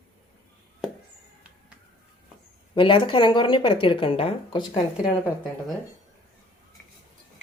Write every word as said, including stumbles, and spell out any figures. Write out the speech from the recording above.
വല്ലാതെ കനം കുറഞ്ഞ് പരത്തിയെടുക്കണ്ട, കുറച്ച് കനത്തിലാണ് പരത്തേണ്ടത്.